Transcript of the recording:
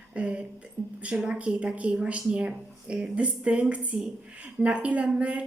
Wszelakiej takiej właśnie dystynkcji, na ile my